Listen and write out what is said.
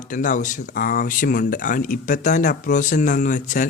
മാറ്റേണ്ട ആവശ്യമുണ്ട്. അവൻ ഇപ്പോഴത്തെ അവന്റെ അപ്രോച്ച് എന്താണെന്ന് വെച്ചാൽ.